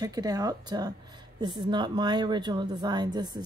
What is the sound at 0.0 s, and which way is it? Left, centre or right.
Speech, centre.